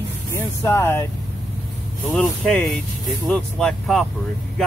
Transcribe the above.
Inside the little cage, it looks like copper. If you got